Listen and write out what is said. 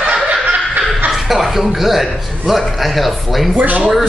It's kind of like, oh, good. Look, I have flamethrowers.